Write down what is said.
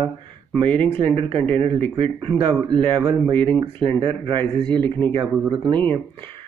Measuring cylinder container liquid, the level measuring cylinder rises, ये लिखने की आपको ज़रूरत नहीं है।